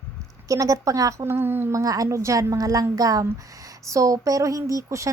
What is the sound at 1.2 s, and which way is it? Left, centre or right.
Speech, right.